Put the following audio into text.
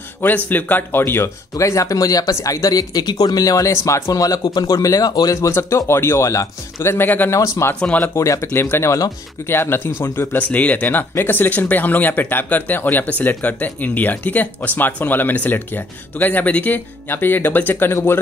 और इस फ्लिपकार्ट ऑडियो। तो गाइस यहाँ पे मुझे यहाँ पर आइदर एक ही कोड मिलने वाले हैं, स्मार्टफोन वाला कूपन कोड मिलेगा और इस बोल सकते हो ऑडियो वाला। तो गाइस मैं क्या करने वाला हूँ, स्मार्टफोन वाला कोड यहाँ पे क्लेम करने वाला हूँ, क्योंकि यार nothing phone 2 plus ले ही लेते हैं ना। मेक सिलेक्शन पे हम लोग यहाँ पे टैप करते हैं और यहाँ पे सिलेक्ट करते हैं इंडिया, ठीक है, और स्मार्टफोन वाला मैंने सेलेक्ट किया है। तो गाइस यहाँ पे देखिए, यहाँ पे ये डबल चेक करने को बोल रहा है।